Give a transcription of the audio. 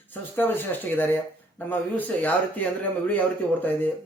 Subscribers ಎಷ್ಟಾಗಿದ್ದಾರೆ, ನಮ್ಮ views ಯಾವ ರೀತಿ, ಅಂದರೆ ನಮ್ಮ ವಿಡಿಯೋ ಯಾವ ರೀತಿ ಓಡ್ತಾ ಇದೆ.